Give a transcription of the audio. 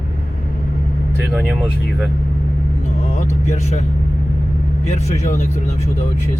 Ty, no niemożliwe. No, to pierwsze zielone, które nam się udało dzisiaj.